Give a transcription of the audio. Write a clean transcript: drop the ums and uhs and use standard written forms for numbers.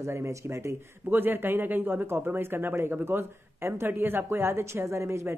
mAh की battery, because यार कहीं ना कहीं तो हमें कॉम्प्रोमाइज़ करना पड़ेगा, because M30s आपको याद है 6000 mAh।